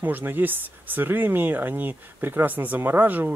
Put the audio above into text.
Можно есть сырыми, они прекрасно замораживают.